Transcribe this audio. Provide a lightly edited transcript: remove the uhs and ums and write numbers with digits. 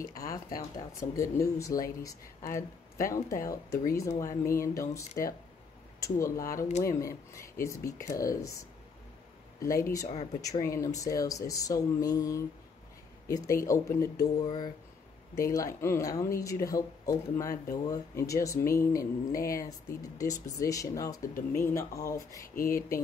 I found out some good news, ladies. I found out the reason why men don't step to a lot of women is because ladies are portraying themselves as so mean. If they open the door, they like, I don't need you to help open my door. And just mean and nasty, the disposition off, the demeanor off, everything.